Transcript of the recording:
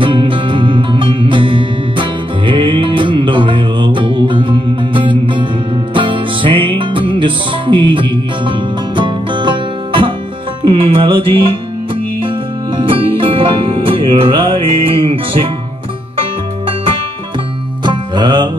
In the willow, sing a sweet melody, riding to.